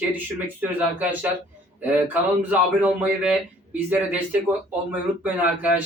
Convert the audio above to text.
Düşürmek istiyoruz arkadaşlar. Kanalımıza abone olmayı ve bizlere destek olmayı unutmayın arkadaşlar.